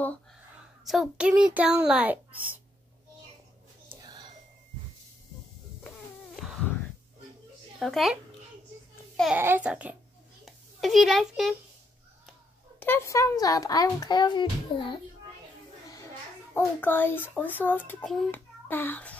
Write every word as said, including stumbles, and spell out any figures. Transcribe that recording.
So give me down likes. Okay? Yeah, it's okay. If you like me, just thumbs up. I don't care if you do that. Oh, guys, I also have to go in the bathroom.